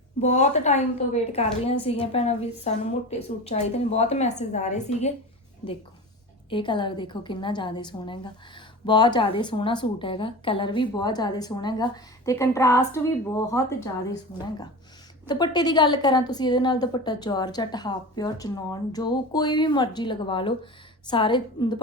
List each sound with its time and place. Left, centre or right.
0.2 s a woman's voice: centre
6.5 s a woman's voice: centre